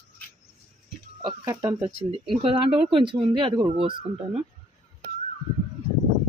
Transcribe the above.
ఒక కట్ట అంత వచ్చింది. ఇంకో దాంట్లో కూడా కొంచెం ఉంది, అది కూడా కోసుకుంటాను.